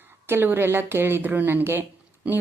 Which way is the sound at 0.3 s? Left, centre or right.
Right.